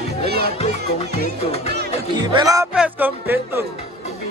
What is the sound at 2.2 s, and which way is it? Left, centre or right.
Speech, centre.